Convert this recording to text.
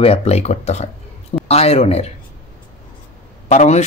Apply করতে হয়। আয়রনের পারমাণবিক।